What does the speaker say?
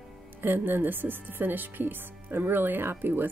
And then this is the finished piece. I'm really happy with